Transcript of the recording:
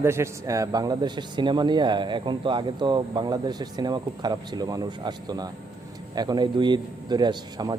বাংলাদেশের সিনেমা নিয়ে এখন তো, আগে তো বাংলাদেশের সিনেমা খুব খারাপ ছিল, মানুষ আসতো না। এখন এই দুই ঈদ ধরে।